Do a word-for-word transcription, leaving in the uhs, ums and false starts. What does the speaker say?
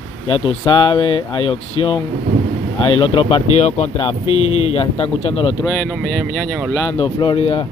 Ya tú sabes, hay opción. Hay el otro partido contra Fiji, ya se están escuchando los truenos, mañana, mañana en Orlando, Florida.